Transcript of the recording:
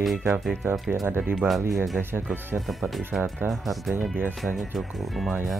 Kafe-kafe yang ada di Bali ya guys ya, khususnya tempat wisata, harganya biasanya cukup lumayan.